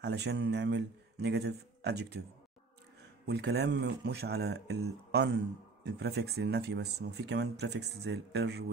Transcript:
علشان نعمل negative adjective. والكلام مش على ال un ال prefix للنفي بس، ما في كمان prefix زي ال ir.